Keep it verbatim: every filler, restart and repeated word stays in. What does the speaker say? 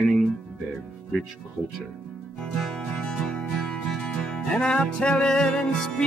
Their rich culture. And I'll tell it in speed.